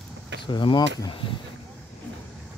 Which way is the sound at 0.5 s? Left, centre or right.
Left.